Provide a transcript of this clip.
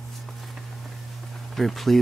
Very pleased.